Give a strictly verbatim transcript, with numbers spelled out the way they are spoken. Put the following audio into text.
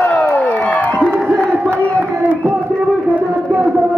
Диджей, поехали! После выхода от каждого.